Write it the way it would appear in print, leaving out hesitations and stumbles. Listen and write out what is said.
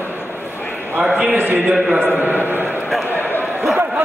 Активность ведет красный.